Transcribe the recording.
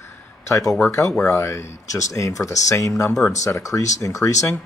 type of workout where I just aim for the same number instead of increasing.